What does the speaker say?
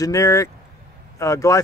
Generic glyphosate.